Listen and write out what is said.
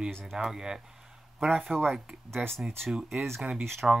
Isn't out yet. But I feel like Destiny 2 is going to be strong.